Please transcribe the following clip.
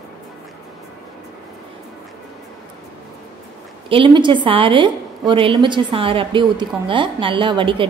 எலுமிச்சை சாறு, ஒரு எலுமிச்சை சாறு அப்படியே ஊற்றிக்கோங்க. நல்லா வடிகட்டி.